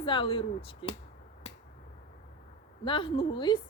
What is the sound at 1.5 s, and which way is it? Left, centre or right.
Finger snapping, left.